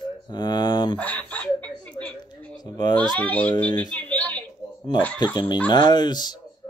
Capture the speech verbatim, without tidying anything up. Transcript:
Um, so those we leave. I'm not picking me nose.